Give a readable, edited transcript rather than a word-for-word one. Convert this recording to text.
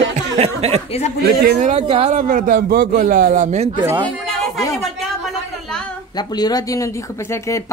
Esa Le tiene la cara, pero tampoco la mente, ¿va? Una vez se volteaba para el otro lado. La pulidora tiene un disco especial que es